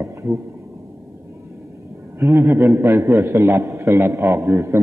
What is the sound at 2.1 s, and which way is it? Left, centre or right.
Speech, right.